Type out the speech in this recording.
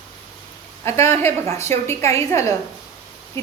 आता हे बघा, शेवटी काही झालं.